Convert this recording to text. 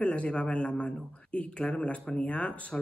Las llevaba en la mano y claro, me las ponía solo.